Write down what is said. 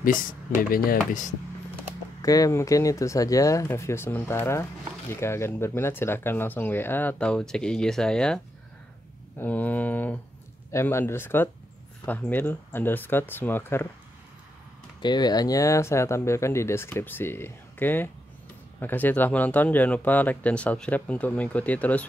Habis, BB-nya habis. Oke, mungkin itu saja review sementara. Jika kalian berminat silahkan langsung WA atau cek IG saya, m_fahmil_smoker. Oke, WA-nya saya tampilkan di deskripsi. Oke, makasih telah menonton. Jangan lupa like dan subscribe untuk mengikuti terus.